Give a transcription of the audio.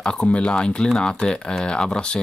A come la inclinate avrà senso.